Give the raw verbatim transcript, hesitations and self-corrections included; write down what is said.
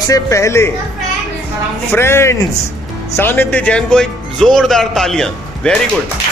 सबसे पहले फ्रेंड्स, सानिध्य जैन को एक जोरदार तालियां। Very good.